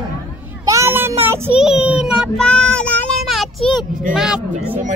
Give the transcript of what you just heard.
Dale machina, pa, dale machín.